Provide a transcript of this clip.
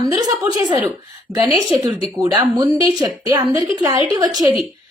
అందరూ సపోర్ట్ చేశారు. గణేష్ చతుర్థి కూడా ముందే చెప్తే అందరికీ క్లారిటీ వచ్చేది.